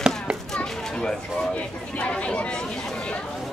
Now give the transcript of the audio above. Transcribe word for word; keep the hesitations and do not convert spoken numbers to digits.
Two eight five.